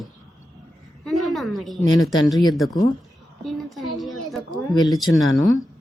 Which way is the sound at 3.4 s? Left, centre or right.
Centre.